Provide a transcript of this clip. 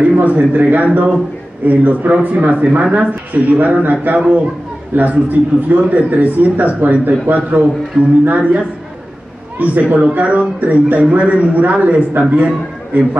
Estaremos entregando en las próximas semanas. Se llevaron a cabo la sustitución de 344 luminarias y se colocaron 39 murales también en